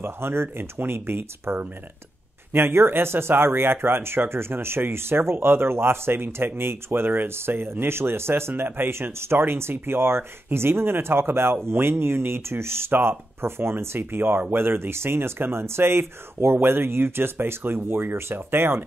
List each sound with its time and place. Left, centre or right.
0.0 s speech: right